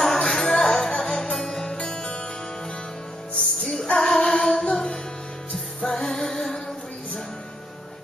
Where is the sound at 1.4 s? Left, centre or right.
Left.